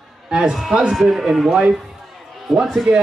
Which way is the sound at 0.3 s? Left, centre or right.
Centre.